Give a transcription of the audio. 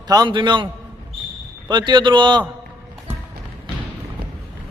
다음 두 명 빨리 뛰어들어와.